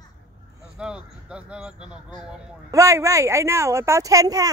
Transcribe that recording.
That's not gonna grow one more. Right, I know. About 10 pounds.